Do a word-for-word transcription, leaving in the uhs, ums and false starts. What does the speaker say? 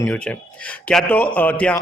છે. ક્યાં તો અ, ત્યાં.